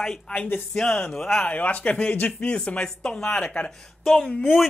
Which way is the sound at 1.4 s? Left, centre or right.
Left.